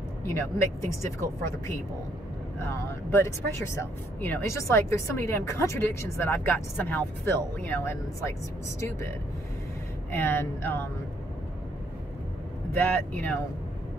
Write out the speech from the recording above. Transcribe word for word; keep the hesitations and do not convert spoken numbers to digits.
You know, make things difficult for other people. Uh, but express yourself. You know, it's just like there's so many damn contradictions that I've got to somehow fulfill, you know, and it's like stupid. And um, that, you know,